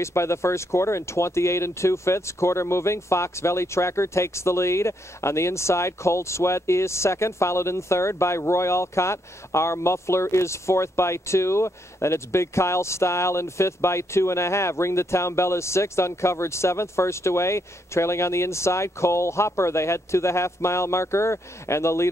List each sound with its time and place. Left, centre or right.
0.0 s speech: left